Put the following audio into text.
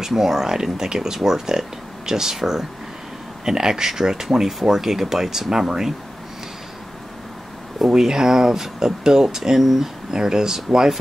more. I didn't think it was worth it just for an extra 24 gigabytes of memory. We have a built-in, there it is, Wi-Fi.